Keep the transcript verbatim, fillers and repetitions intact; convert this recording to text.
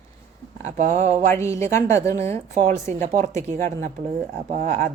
അപ്പോൾ വഴിയിൽ കണ്ടതാണ് ഫോൾസിന്റെ പുറത്തേക്ക് കടന്നപ്പോൾ. അപ്പോൾ.